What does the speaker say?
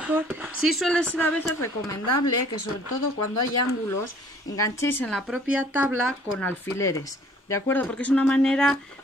Sí suele ser a veces recomendable que, sobre todo cuando hay ángulos, enganchéis en la propia tabla con alfileres, ¿de acuerdo? Porque es una manera